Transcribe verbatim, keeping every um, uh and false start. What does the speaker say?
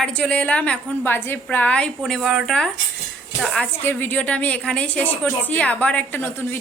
বাড়ি চলে এলাম, এখন বাজে প্রায় পৌনে বারোটা। তো আজকের ভিডিওটা আমি এখানেই শেষ করছি, আবার একটা নতুন।